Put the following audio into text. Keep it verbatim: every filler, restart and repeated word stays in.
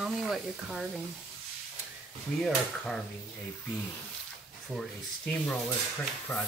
Tell me what you're carving. We are carving a bean for a steamroller print project.